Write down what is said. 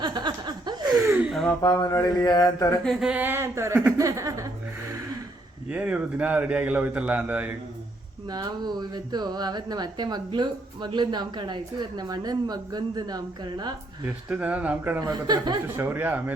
ನಮ್ಮ ಅಪ್ಪ ಅಮ್ಮ ನೋಡಿಲಿ ಅಂತಾರೆ. ಅಂತಾರೆ. ಏನ್ ಇವ್ರು ದಿನ ರೆಡಿ ಆಗಿಲ್ಲ ಹೋಯ್ತಲ್ಲ ಅಂತ. ನಾವು ಇವತ್ತು, ಅವತ್ತು ನಮ್ಮ ಅತ್ತೆ ಮಗ್ಳದ್ ನಾಮಕರಣ ಆಯ್ತು, ಇವತ್ತು ನಮ್ಮ ಅಣ್ಣನ ಮಗಂದು ನಾಮಕರಣ. ಎಷ್ಟು ಜನ ನಾಮಕರಣ ಮಾಡ್ಕೋತಾರೆ, ಫಸ್ಟ್ ಶೌರ್ಯ, ಆಮೇಲೆ.